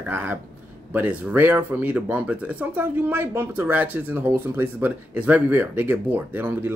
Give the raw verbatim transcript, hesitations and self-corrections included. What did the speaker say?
I have, but it's rare for me to bump into. Sometimes you might bump into ratchets in wholesome places, but it's very rare. They get bored. They don't really.